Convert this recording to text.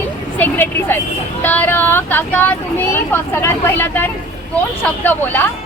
Secretary साहेब. तर काका, तुम्ही सगळ्यात पहिला तर दोन शब्द बोला.